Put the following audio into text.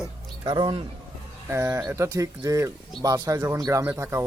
কারণ এটা ঠিক যে বাসায় যখন গ্রামে থাকা।